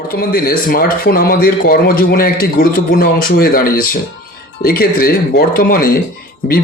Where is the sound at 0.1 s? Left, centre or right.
Left.